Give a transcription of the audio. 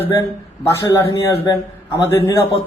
আসবেন, বাঁশের লাঠি নিয়ে আসবেন, আমাদের নিরাপত্তা।